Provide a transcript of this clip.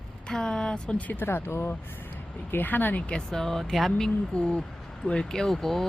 다 손치더라도 이게 하나님께서 대한민국을 깨우고.